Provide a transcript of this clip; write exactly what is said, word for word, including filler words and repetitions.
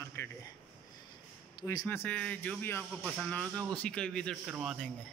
Market है। तो इसमें से जो भी आपको पसंद आएगा उसी का ही विज़िट करवा देंगे।